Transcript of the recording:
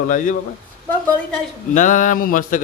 લાવી દે બાપા. બળી નાખ્યું. ના ના ના, હું મસ્ત.